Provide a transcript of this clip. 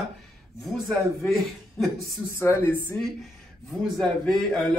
Vous avez le sous-sol ici. Vous avez un